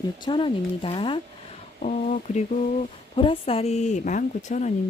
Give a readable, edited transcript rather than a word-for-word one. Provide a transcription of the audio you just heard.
6,000원입니다. 그리고 보라쌀이 19,000원입니다.